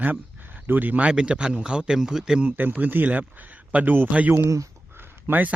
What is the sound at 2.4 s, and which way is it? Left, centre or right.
A man's voice, right.